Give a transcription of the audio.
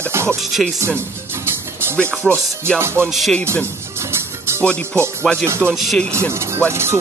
The cops chasing? Rick Ross, yeah, I'm unshaven. Body pop, why's your don shaking? Why's you talking?